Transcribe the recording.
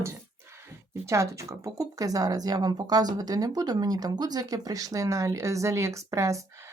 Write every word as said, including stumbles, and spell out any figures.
Отже, дівчаточка, покупки зараз я вам показувати не буду. Мені там гудзики прийшли на, з AliExpress.